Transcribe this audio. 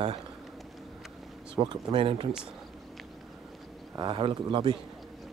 Just walk up the main entrance, have a look at the lobby.